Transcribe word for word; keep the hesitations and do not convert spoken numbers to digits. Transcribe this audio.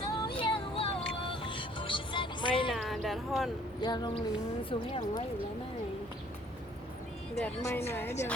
ไม่นาแดดฮ้อน อย่าลงลิงสู่ให้อย่างว่าอยู่แล้วไหน แดดไม่นะเดี๋ยว